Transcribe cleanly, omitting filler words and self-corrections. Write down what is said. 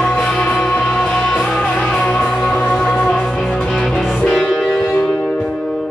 See me.